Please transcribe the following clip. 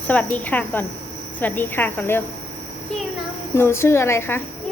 สวัสดีค่ะก่อน สวัสดีค่ะก่อนเร็ว หนูชื่ออะไรคะ?